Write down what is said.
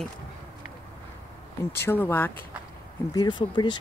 In Chilliwack, in beautiful British